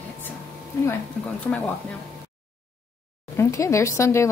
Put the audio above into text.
So anyway, I'm going for my walk now. Okay, there's Sunday.